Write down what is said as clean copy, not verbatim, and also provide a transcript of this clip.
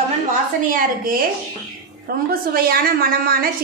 வாசனையாக இருக்குது. ரொம்ப சுவையான மணமான.